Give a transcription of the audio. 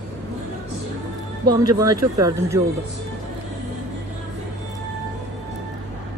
Bu amca bana çok yardımcı oldu.